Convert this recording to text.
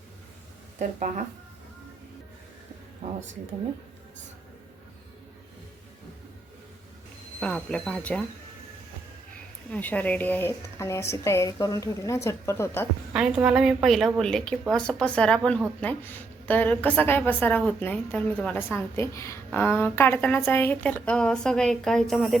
तर पहा असेल तुम्ही पहा, आपल्या भाज्या अशा रेडी आहेत आणि अशी तयारी करून ठेवली ना, झटपट होतात. आणि तुम्हाला मी पहिलं बोलले की असं पसारा पण होत नाही. तर कसा काय पसारा होत नाही, तर मी तुम्हाला सांगते. काढतानाच आहे तर सगळं एका ह्याच्यामध्ये.